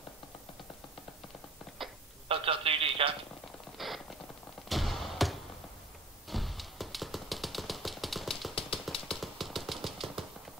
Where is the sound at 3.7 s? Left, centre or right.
Centre.